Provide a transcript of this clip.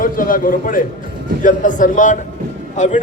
दादा घोरपडे यांचा सन्मान. अविनाश.